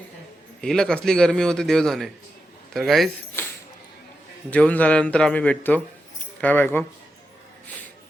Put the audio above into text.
हिला कसली गरमी होते देव जाणे. तर गाईज, जेवण झाल्यानंतर आम्ही भेटतो. काय बायको?